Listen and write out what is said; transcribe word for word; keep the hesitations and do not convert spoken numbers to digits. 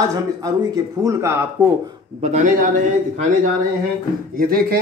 आज हम इस अरुई के फूल का आपको बताने जा रहे हैं, दिखाने जा रहे हैं। ये देखें।